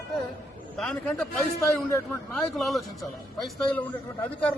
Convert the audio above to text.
అంటే దానికంటే పై స్థాయి ఉండేటువంటి నాయకులు ఆలోచించాలి, పై స్థాయిలో ఉండేటువంటి అధికారులు.